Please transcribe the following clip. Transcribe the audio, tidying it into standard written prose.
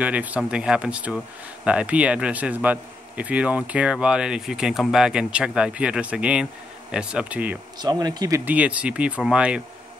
Good if something happens to the IP addresses, but if you don't care about it, if you can come back and check the IP address again, it's up to you. So I'm going to keep it DHCP for my